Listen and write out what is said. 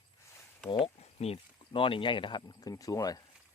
หกนี่นอนนี่ใหญ่กันนะครับขึ้นสูงเลย